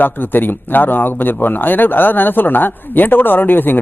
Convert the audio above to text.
டாக்டருக்கு தெரியும் யாரும் அக்குபஞ்சர் பண்ண. எனக்கு அதாவது நான் என்ன சொல்றேன்னா, என்கிட்ட கூட வர வேண்டிய விஷயம்.